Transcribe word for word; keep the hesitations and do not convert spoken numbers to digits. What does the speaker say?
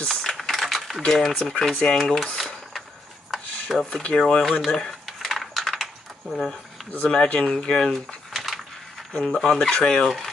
Just get in some crazy angles. Shove the gear oil in there. You know, just imagine you're in, in on the trail.